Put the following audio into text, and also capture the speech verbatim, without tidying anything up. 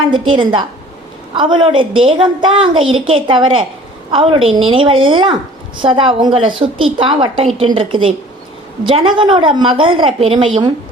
உட்காந்துட்டு இருந்தா. அவளோட தேகம்தான் அங்கே இருக்கே தவிர அவளுடைய நினைவெல்லாம் சதா உங்களை சுற்றி தான் வட்டம் இட்டுன்னு இருக்குது. ஜனகனோட மகள்ற பெருமையும்.